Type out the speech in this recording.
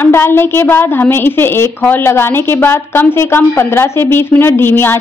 डालने के बाद हमें इसे एक खौल लगाने के बाद कम से कम 15 से 20 मिनट धीमी आंच।